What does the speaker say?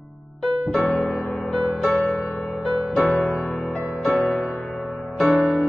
(no speech)